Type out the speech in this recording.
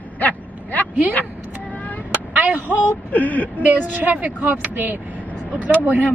I hope there's traffic cops there. O tlo bona.